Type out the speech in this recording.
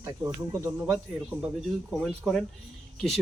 তাকে অসংখ্য ধন্যবাদ। এরকমভাবে যদি কমেন্টস করেন কৃষি।